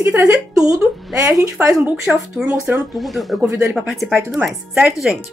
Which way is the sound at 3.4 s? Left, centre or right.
Right.